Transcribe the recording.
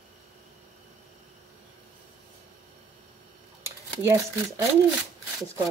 Yes, these onions is going